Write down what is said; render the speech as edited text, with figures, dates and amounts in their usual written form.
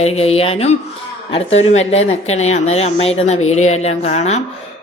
ചെയ്യാനും അടുത്തൊരു മെല്ലെ നിൽക്കണേ. അന്നേരം അമ്മയിടുന്ന വീഡിയോ എല്ലാം കാണാം.